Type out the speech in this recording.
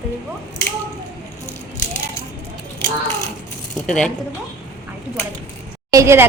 দেবো। ওকে দেখ। দেবো আর একটু জলে দেবো। এই যে।